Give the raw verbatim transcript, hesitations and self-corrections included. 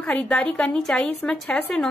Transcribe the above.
खरीदारी करनी चाहिए। इसमें छह से नौ।